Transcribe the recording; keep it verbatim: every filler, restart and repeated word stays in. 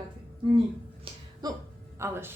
Ні. Ну, але ж.